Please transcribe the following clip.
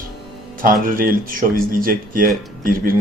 Tanrı reality show izleyecek diye birbirini